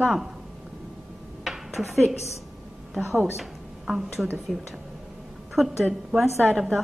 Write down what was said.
Clamp to fix the hose onto the filter. Put the one side of the